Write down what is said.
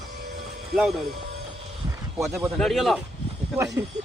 લાવ દળી. પોતે પોતે. દળિયો લાવ.